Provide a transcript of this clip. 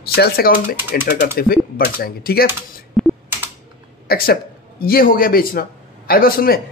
Sales account में enter करते हुए बढ़ जाएंगे, ठीक है। एक्सेप्ट, ये हो गया बेचना। आई बात सुन में।